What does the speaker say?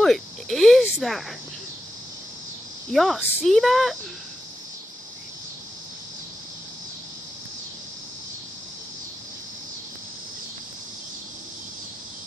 What is that? Y'all see that?